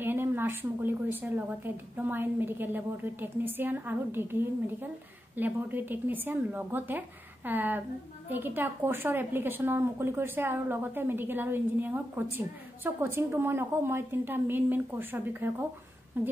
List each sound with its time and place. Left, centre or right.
0.0 s a woman's voice: right